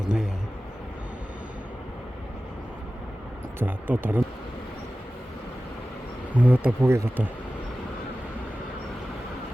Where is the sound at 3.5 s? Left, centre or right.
Centre.